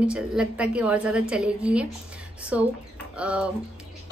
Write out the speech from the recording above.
लगता कि और ज़्यादा चलेगी ये। सो।